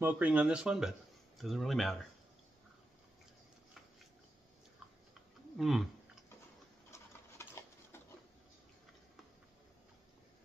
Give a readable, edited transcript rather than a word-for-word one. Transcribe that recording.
Smoke ring on this one, but it doesn't really matter.